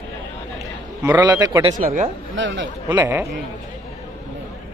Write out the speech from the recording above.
ముర్రలు అయితే కొట్టేసినారుగా? ఉన్నాయి. ఉన్నాయా?